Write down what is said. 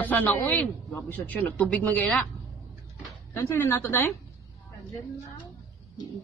Sana uy. Grabe sa siya, nagtubig man gay na. Cancel na nato dai. Cancel na.